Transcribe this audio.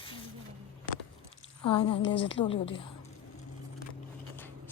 Aynen, lezzetli oluyordu ya.